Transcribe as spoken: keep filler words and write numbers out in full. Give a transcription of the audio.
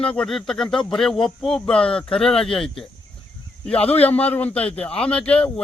ಕೊಟ್ಟಿರ್ತಕ್ಕಂಥ ಬರೇ ಒಪ್ಪು ಬ- ಕರೆ ರಾಗಿ ಐತೆ. ಈ ಅದು ಎಮ್ ಆರ್ ಅಂತ ಐತೆ. ಆಮ್ಯಾಕೆ.